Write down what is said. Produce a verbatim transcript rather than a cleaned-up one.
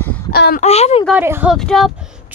Um, I haven't got it hooked up.